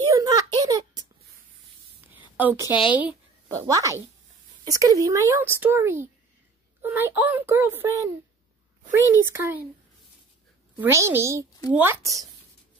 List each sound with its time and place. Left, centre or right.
0.1 s a sound: centre
2.1 s a sound: centre
2.7 s speech: centre
3.4 s speech: centre
9.2 s speech: centre
10.8 s speech: centre